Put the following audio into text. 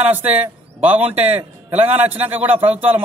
వస్తే బాగుంటే తెలంగాణ వచ్చినాక కూడా ప్రభుత్వాలు.